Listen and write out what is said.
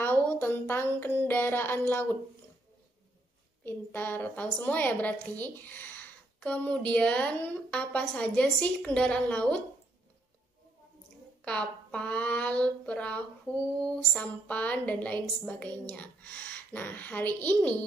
Tahu tentang kendaraan laut? Pintar, tahu semua ya berarti. Kemudian, apa saja sih kendaraan laut? Kapal, perahu, sampan, dan lain sebagainya. Nah, hari ini